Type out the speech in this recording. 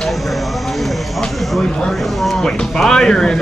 Wait, fire.